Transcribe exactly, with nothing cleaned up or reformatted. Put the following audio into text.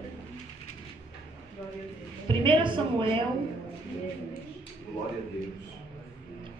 Primeira Samuel. Glória a Deus.